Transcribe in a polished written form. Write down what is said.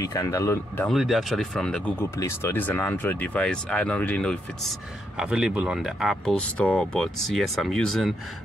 You can download it actually from the Google Play Store. This is an Android device. I don't really know if it's available on the Apple Store, but yes, I'm using